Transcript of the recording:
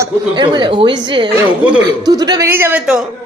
হয়েছে, তুতুটা বেরিয়ে যাবে তো।